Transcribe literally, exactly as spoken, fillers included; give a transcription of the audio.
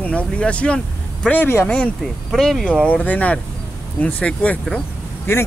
Una obligación previamente, previo a ordenar un secuestro, tienen